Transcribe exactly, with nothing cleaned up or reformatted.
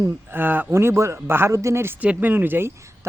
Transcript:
উনি বাহারুদ্দিনের স্টেটমেন্ট অনুযায়ী।